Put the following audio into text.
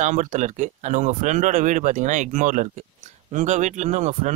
தாம்பரத்தில் இருக்குது. அண்ட் உங்கள் ஃப்ரெண்டோட வீடு பார்த்தீங்கன்னா எக்மோரில் இருக்குது. உங்கள் வீட்டிலேருந்து உங்கள் ஃப்ரெண்ட்.